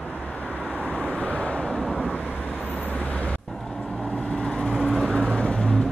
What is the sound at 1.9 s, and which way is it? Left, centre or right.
Vehicle, left.